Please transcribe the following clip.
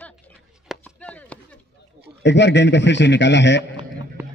एक बार गेंद को फिर से निकाला है।